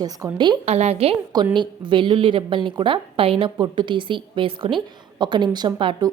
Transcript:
చేసుకోండి. అలాగే కొన్ని వెల్లుల్లి రెబ్బల్ని కూడా పైన పొట్టు తీసి వేసుకుని ఒక నిమిషం పాటు.